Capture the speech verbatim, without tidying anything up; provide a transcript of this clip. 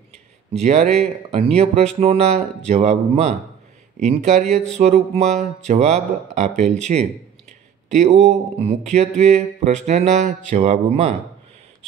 જ્યારે અન્ય પ્રશ્નોના જવાબમાં ઇનકારિયત સ્વરૂપમાં જવાબ આપેલ છે. તેઓ મુખ્યત્વે પ્રશ્નના જવાબમાં.